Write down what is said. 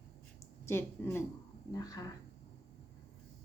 71นะคะ